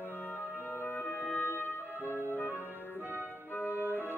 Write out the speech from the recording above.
(no speech)